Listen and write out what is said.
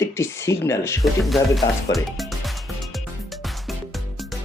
প্রত্যেকটি সিগন্যাল সঠিকভাবে কাজ করে।